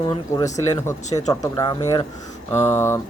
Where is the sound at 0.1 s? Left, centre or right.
Centre.